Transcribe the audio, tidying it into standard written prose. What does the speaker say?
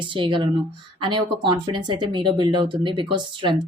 చేయగలను అనే ఒక కాన్ఫిడెన్స్ అయితే మీలో బిల్డ్ అవుతుంది. Because strength.